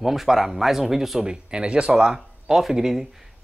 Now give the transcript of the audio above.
Vamos para mais um vídeo sobre energia solar, off-grid.